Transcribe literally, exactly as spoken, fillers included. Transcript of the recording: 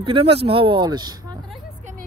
Mumkin emasmi havo olish?